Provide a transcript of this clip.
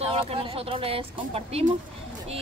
Todo lo que nosotros les compartimos. Y